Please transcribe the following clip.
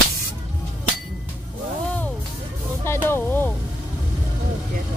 Ô, thay đồ.